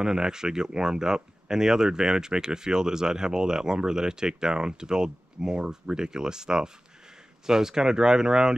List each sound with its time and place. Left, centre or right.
0.0 s speech: centre